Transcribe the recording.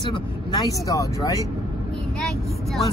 Nice dogs, right? Nice dogs.